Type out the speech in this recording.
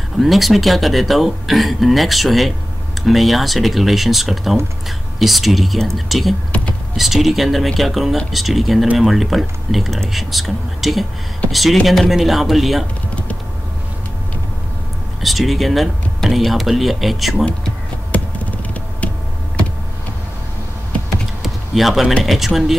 अब नेक्स्ट मैं क्या कर देता हूँ, नेक्स्ट जो है मैं यहाँ से डिक्लेरेशंस करता हूँ इस TD के अंदर, ठीक है। इस TD के अंदर मैं क्या करूँगा, इस TD के अंदर मैं मल्टीपल डिक्लेरेशंस करूँगा, ठीक है। इस TD के अंदर मैंने यहाँ पर लिया, इस TD के अंदर मैंने यहाँ पर लिया H1, यहाँ पर मैंने H1 लिया।